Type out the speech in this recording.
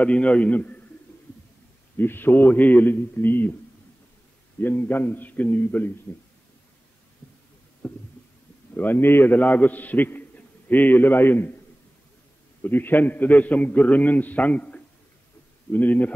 Dine øyne. Du så hele ditt liv i en ganske ny belysning. Det var nederlag og svikt hele veien, og du kjente det som grunnen sank under dine.